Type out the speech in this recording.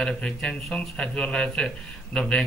exemptions as well as the bank.